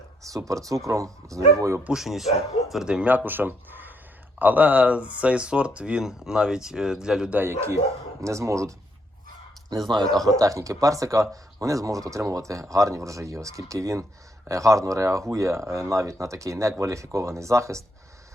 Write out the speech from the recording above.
З суперцукром, з нульовою опушеністю, твердим м'якушем. Але цей сорт, він навіть для людей, які не знають агротехніки персика, вони зможуть отримувати гарні врожаї, оскільки він гарно реагує навіть на такий некваліфікований захист.